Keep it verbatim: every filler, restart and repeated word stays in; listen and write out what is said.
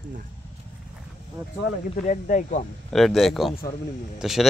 না, চলে কিন্তু রেট দেয় কম, রেট দেয় কম, সর্বনিম্ন। তো সেটা।